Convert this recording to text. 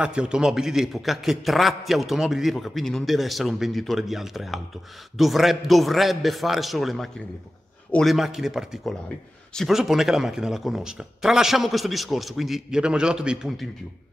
Automobili d'epoca, che tratti automobili d'epoca, quindi non deve essere un venditore di altre auto, dovrebbe fare solo le macchine d'epoca o le macchine particolari. Si presuppone che la macchina la conosca. Tralasciamo questo discorso, quindi vi abbiamo già dato dei punti in più.